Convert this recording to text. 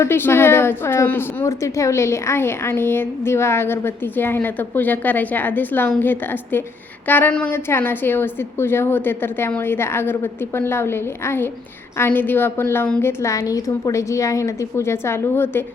छोटीशी महादेवाची छोटीशी मूर्ती ठेवलेली आहे आणि दिवा अगरबत्ती जी आहे ना, तर पूजा करायच्या आधीच लावून घेत असते, कारण मग छान अशी व्यवस्थित पूजा होते. तर त्यामुळे इथं अगरबत्ती पण लावलेली आहे आणि दिवा पण लावून घेतला आणि इथून पुढे जी आहे ना ती पूजा चालू होते.